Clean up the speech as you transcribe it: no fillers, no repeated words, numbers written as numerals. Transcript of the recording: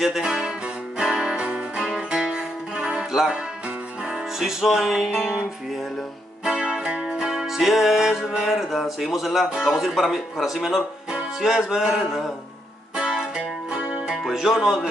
7. La. Si soy infiel, si es verdad. Seguimos en la. Vamos a ir para si menor. Si es verdad, pues yo no.